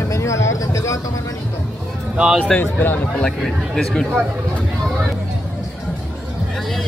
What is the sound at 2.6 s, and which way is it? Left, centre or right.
Speech, left.